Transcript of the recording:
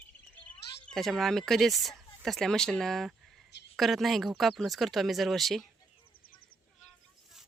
त्याच्यामुळे आम्ही कधीच तसल्या मशीन करत नाही, गहू कापूनच करतो आम्ही दरवर्षी.